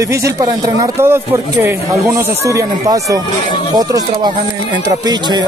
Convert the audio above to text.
Difícil para entrenar todos porque algunos estudian en Pasto, otros trabajan en Trapiche,